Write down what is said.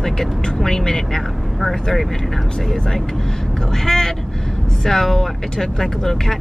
Like a 20-minute nap or a 30-minute nap. So he was like, go ahead. So I took like a little cat